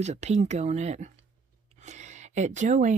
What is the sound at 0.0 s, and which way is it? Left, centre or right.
Speech, right.